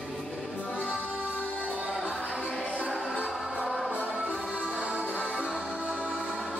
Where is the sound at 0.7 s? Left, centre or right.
Right.